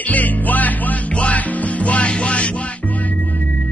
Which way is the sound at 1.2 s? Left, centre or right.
Left.